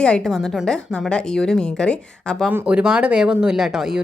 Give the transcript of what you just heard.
ആയിട്ട് വന്നിട്ടുണ്ട് നമ്മുടെ ഈ ഒരു മീൻകറി. അപ്പം ഒരുപാട് വേവൊന്നുമില്ല കേട്ടോ. ഈ